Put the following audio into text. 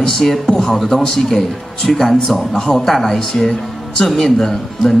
一些不好的东西给驱赶走，然后带来一些正面的能。